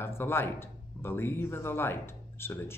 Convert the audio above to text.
The light. Believe in the light so that